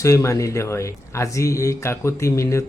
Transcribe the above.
মানিলে হয়। আজি এই কাকতি মিনতি।